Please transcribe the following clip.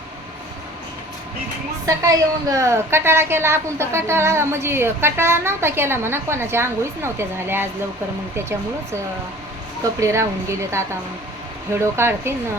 सकाळी मग कटाळा केला आपण तर कटाळा म्हणजे कटाळा नव्हता केला म्हणा, कोणाच्या आंघोळीच नव्हत्या झाल्या आज लवकर, मग त्याच्यामुळंच कपडे राहून गेलेत. आता मग हेडो काढते न.